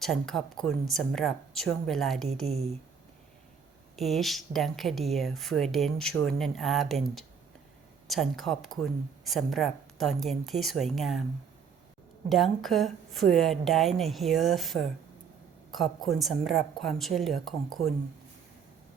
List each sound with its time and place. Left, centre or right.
0.0 s speech: centre
2.5 s speech: right
3.9 s speech: centre
12.3 s speech: centre